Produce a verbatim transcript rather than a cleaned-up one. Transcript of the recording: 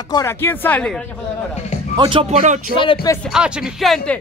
Cora, ¿quién sale? ocho por ocho. Sale P S H, mi gente.